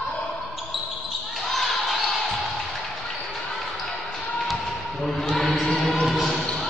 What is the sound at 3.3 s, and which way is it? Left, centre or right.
Basketball bounce, centre.